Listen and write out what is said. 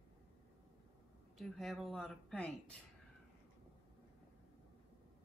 Do have a lot of paint.